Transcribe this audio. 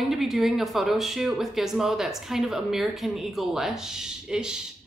I'm going to be doing a photo shoot with Gizmo that's kind of American Eagle-ish.